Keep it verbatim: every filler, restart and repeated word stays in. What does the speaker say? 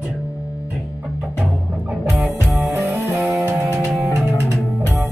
Two, three, four.